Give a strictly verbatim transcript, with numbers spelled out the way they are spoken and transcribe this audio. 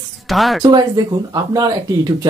So guys দেখুন, আপনার একটি ইউটিউব